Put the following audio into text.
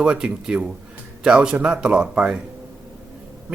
ว่าจิงจิวจะเอาชนะตลอดไป